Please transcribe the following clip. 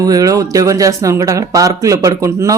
నువ్వు ఏడో ఉద్యోగం చేస్తున్నావు అనుకుంటే అక్కడ పార్కులో పడుకుంటున్నావు.